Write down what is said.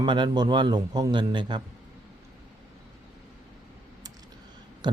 มาด้านบนว่าหลวงพ่อเงินนะครับ